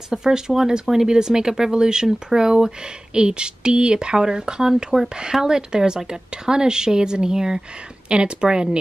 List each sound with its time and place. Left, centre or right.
0.1 s speech: centre